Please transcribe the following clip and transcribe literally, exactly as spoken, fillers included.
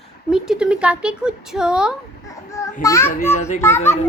মিঠু, তুমি কাকে খুঁজছো? দেখলে।